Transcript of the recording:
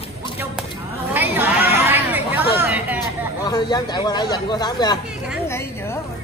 Dám chạy qua đây giành của Tám kìa.